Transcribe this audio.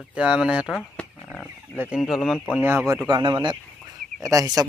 তেতিয়া মানে সিহঁতৰ লেট্ৰিনটো অলপমান পনীয়া হ'ব, সেইটো কাৰণে মানে এটা হিচাপ।